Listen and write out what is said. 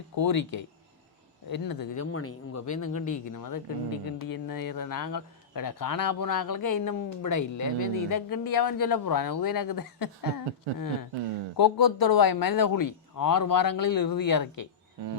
கோரிக்கை என்னதுக்கு ஜெம்மணி உங்கள் பேருந்து கிண்டிக்கணும். அதை கிண்டி கிண்டி என்ன நாங்கள் காணா போனாக்களுக்கே இன்னும் விட இல்லை. பேருந்து இதை கிண்டி அவன் சொல்ல போகிறான் உதயனாக்கு. கொக்கு தொடுவாய் மனித குழி 6 வாரங்களில் இறுதி அறிக்கை.